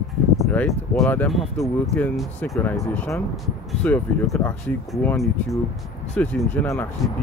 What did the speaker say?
right? All of them have to work in synchronization so your video could actually go on YouTube search engine and actually be